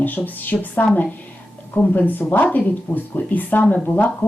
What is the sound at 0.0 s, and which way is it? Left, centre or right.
Speech, left.